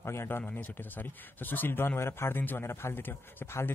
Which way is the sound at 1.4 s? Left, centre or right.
Left.